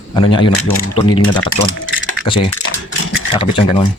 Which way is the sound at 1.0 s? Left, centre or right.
Left.